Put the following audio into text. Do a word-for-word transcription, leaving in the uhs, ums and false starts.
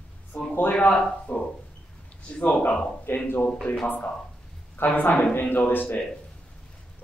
そのこれがそう静岡の現状といいますか、家具産業の現状でして。